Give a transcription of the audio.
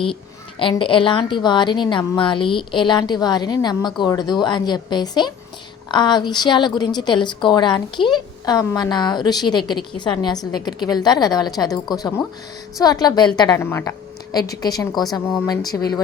And ఎలాంటి వారిని నమ్మాలి, ఎలాంటి వారిని నమ్మకూడదు అని చెప్పేసి ఆ విషయాల గురించి తెలుసుకోవడానికి మన ఋషి దగ్గరికి, సన్యాసుల దగ్గరికి వెళ్తారు కదా వాళ్ళ చదువు కోసము. సో అట్లా వెళ్తాడనమాట, ఎడ్యుకేషన్ కోసము, మంచి విలువ.